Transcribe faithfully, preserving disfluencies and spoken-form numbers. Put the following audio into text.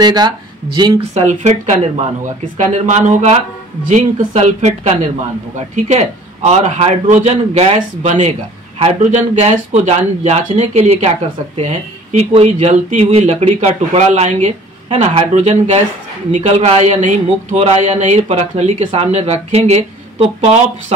देगा, zinc sulphate का निर्माण होगा। किसका निर्माण होगा? जिंक सल्फेट का निर्माण होगा, ठीक है। और हाइड्रोजन गैस बनेगा। हाइड्रोजन गैस को जान जांचने के लिए क्या कर सकते हैं कि कोई जलती हुई लकड़ी का टुकड़ा लाएंगे, है ना, हाइड्रोजन गैस निकल रहा है या नहीं, मुक्त हो रहा है या नहीं, परखनली के सामने रखेंगे तो पॉप।